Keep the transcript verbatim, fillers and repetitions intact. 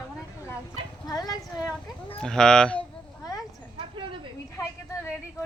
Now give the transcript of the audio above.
ভালো লাগছে ভাই আমাকে? হ্যাঁ। ভালো লাগছে। মিঠাইকে তো রেডি।